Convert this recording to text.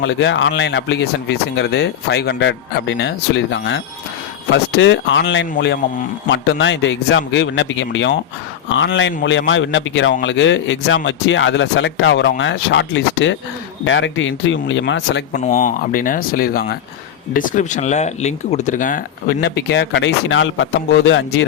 உங்களுக்கு online application ஃபீஸுங்கிறது 500 அப்படின்னு சொல்லியிருக்காங்க. ஃபஸ்ட்டு ஆன்லைன் மூலியமாக மட்டும்தான் இந்த எக்ஸாமுக்கு விண்ணப்பிக்க முடியும். ஆன்லைன் மூலியமாக விண்ணப்பிக்கிறவங்களுக்கு எக்ஸாம் வச்சு அதில் select ஆகிறவங்க short list direct interview மூலியமாக செலக்ட் பண்ணுவோம் அப்படின்னு சொல்லியிருக்காங்க. டிஸ்கிரிப்ஷனில் லிங்க் கொடுத்துருக்கேன். விண்ணப்பிக்க கடைசி நாள் 19/5.